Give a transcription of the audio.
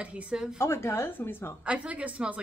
Adhesive. Oh, it does? Let me smell. I feel like it smells like